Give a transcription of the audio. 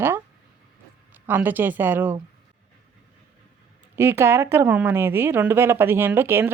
అందజేశారు. ఈ కార్యక్రమం అనేది 2015లో కేంద్ర.